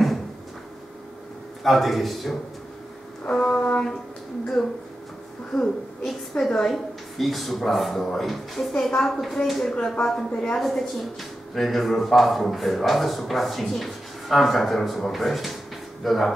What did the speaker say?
Alt exercițiu. G, H, X pe 2. X supra 2. Este egal cu 3,4 în perioadă pe 5. 3,4 în perioadă supra 5. 5. Anca, te rog să vorbești. Deodată.